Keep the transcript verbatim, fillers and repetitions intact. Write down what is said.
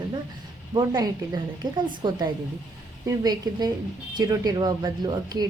ಬೋಂಡ ಹಿಟ್ಟಿನ ಹದಕ್ಕೆ ಕಲಿಸ್ಕೊತಾ ಇದ್ದೀನಿ. ನೀವು ಬೇಕಿದ್ದರೆ ಚಿರೋಟಿ ರವೆ ಬದಲು ಅಕ್ಕಿ.